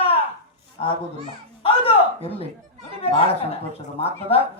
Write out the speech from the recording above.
ಆಗುದಿಲ್ಲ. ಹೌದು. ಇರ್ಲಿ, ಬಹಳ ಸಂತೋಷದ ಮಾತದ.